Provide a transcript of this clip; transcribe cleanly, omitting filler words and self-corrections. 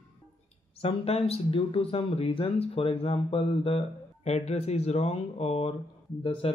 Sometimes due to some reasons, for example, the address is wrong or the